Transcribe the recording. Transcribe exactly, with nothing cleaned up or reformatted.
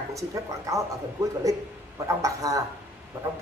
Cũng xin phép quảng cáo ở phần cuối clip mật ong bạc hà, mật ong.